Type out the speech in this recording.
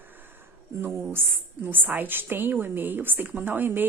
No site tem o e-mail, você tem que mandar um e-mail.